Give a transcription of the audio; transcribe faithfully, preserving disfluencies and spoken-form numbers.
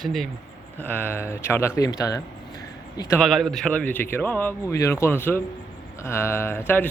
Ee, çardaktayım bir tane. İlk defa galiba dışarıda video çekiyorum ama bu videonun konusu ee, tercih.